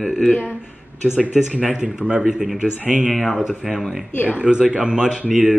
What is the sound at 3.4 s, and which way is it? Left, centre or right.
Speech, centre.